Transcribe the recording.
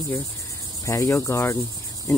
Here, patio garden. And